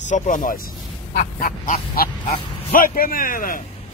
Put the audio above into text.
Só pra nós. Vai, peneira!